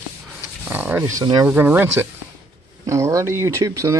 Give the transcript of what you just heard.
Alrighty, so now we're going to rinse it. Alrighty, YouTube, so now